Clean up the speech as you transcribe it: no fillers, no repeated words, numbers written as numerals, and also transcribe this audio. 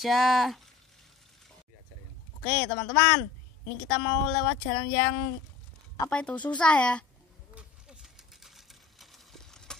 Ya. Oke teman-teman, ini kita mau lewat jalan yang apa itu susah ya.